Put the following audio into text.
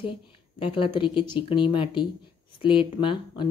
દાખલા તરીકે ચીકણી માટી, સ્લેટમાં અને.